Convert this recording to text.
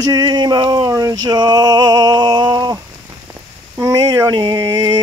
말자. 미련이.